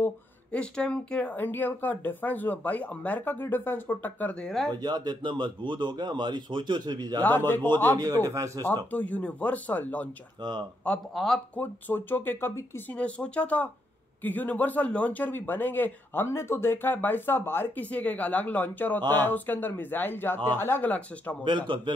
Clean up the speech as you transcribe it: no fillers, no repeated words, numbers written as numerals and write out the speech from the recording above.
इस टाइम के इंडिया का डिफेंस भाई अमेरिका के डिफेंस को टक्कर दे रहा है। भैया इतना मजबूत हो गया, हमारी सोचों से भी ज्यादा मजबूत इंडिया का डिफेंस सिस्टम। अब तो यूनिवर्सल लॉन्चर, अब आप खुद सोचो कि कभी किसी ने सोचा था कि यूनिवर्सल लॉन्चर भी बनेंगे? हमने तो देखा है भाई साहब हर किसी का एक अलग लॉन्चर होता है, उसके अंदर मिसाइल जाते हैं, अलग अलग सिस्टम होता है। बिल्कुल।